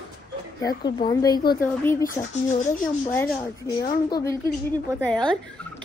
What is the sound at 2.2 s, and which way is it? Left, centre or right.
Speech, centre.